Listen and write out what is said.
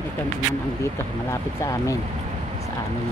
Ito naman ang dito, malapit sa amin. Sa amin.